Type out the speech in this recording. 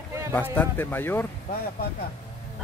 Bastante mayor. Vaya para acá.